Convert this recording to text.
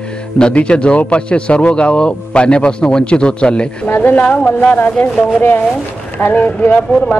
नदीच्या जवळपासचे सर्व गावं पाण्यापासून वंचित होत चालले. माझं नाव मंदा राजेश डोंगरे आहे आणि भिवापूर.